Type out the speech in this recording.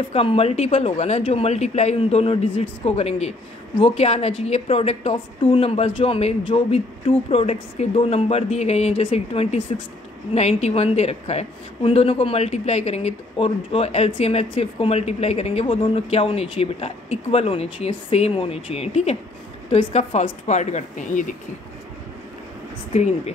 का मल्टीपल होगा ना, जो मल्टीप्लाई उन दोनों डिजिट्स को करेंगे वो क्या आना चाहिए, product of two numbers. जो हमें जो भी टू प्रोडक्ट्स के दो नंबर दिए गए हैं, जैसे 26 91 दे रखा है, उन दोनों को मल्टीप्लाई करेंगे और जो LCM HCF को मल्टीप्लाई करेंगे वो दोनों क्या होने चाहिए बेटा, इक्वल होने चाहिए, सेम होने चाहिए, ठीक है। तो इसका फर्स्ट पार्ट करते हैं, ये देखिए स्क्रीन पे।